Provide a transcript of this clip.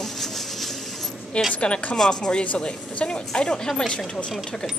It's going to come off more easily. Does anyone? I don't have my string tool. Someone took it.